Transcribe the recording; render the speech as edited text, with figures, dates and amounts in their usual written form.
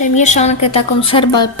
Mieszankę taką z Herbal.